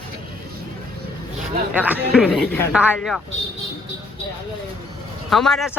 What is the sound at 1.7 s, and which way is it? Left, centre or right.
A man's voice, centre.